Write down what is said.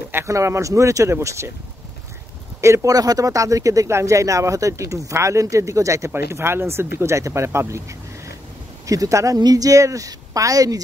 এখন আবার মানুষ নড়ে চড়ে বসছে। এরপরে হয়তো বা তাদেরকে দেখলে আমি যাই না, আবার হয়তো একটু ভায়োলেন্টের দিকেও যাইতে পারে, একটু ভায়োলেন্সের দিকেও যাইতে পারে পাবলিক। কিন্তু তারা নিজের পায়ে নিজে।